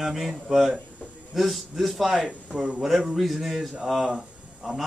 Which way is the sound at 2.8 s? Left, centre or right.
Centre.